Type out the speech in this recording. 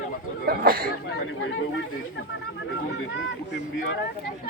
मात्र धनश्री देशमुख आणि वैभवी देशमुख हे दोन देशमुख कुटुंबीय.